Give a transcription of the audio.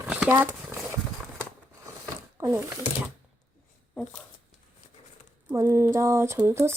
샷 꺼내기 샷. 아이고. 먼저 점토.